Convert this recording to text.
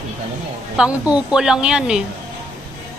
Pangpupo lang yan eh.